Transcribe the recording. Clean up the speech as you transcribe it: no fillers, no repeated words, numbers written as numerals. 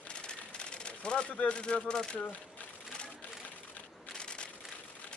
손하트도 해주세요, 손하트.